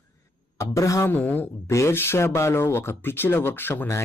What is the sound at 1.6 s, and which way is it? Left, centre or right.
Speech, left.